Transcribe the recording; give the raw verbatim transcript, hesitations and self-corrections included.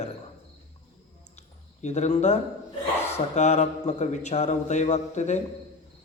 ಇದರಿಂದ ಸಕಾರಾತ್ಮಕ ವಿಚಾರ ಉದಯವಾಗ್ತಿದೆ.